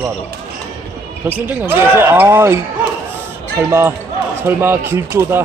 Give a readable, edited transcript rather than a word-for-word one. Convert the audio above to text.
바로 결승전 경기에서 설마 길조다.